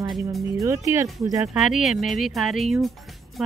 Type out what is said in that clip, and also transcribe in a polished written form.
हमारी मम्मी रोटी और पूजा खा रही है, मैं भी खा रही हूँ।